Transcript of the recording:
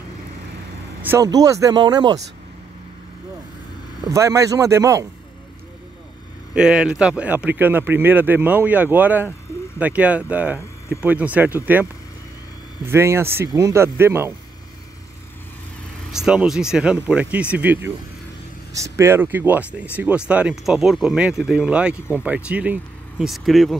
São duas demão, né, moço? Vai mais uma demão? É, ele está aplicando a primeira demão e agora, depois de um certo tempo, vem a segunda demão. Estamos encerrando por aqui esse vídeo. Espero que gostem. Se gostarem, por favor, comentem, deem um like, compartilhem, inscrevam-se.